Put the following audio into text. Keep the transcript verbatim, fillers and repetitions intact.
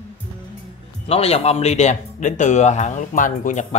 Nó là dòng âm ly đèn đến từ hãng Luxman của Nhật Bản.